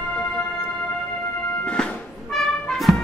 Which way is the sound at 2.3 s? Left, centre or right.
Centre.